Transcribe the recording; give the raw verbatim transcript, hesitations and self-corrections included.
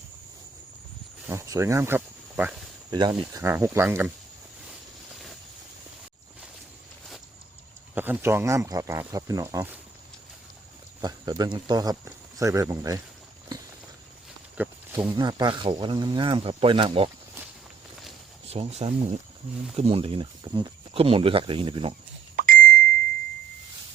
เอาสวยงามครับไปพยายามอีกหาหกหลังกัน ผักกันจองงามครับปาดครับพี่น้องเอา ไปไปเบิ่งกันต่อครับใส่ไปบังไหน กับทงหน้าปลาเขากำลังงามๆครับปล่อยน้ำออก สองสามมือก็หมุนได้เนี่ยผมก็หมุนไปคักได้เนี่ยพี่น้อง